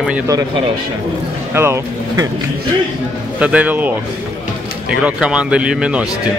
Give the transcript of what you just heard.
Мониторы хорошие. Hello. Это Devil Walk. Игрок команды Luminosity.